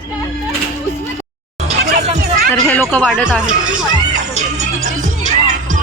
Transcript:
तर हे लोक वाढत आहेत.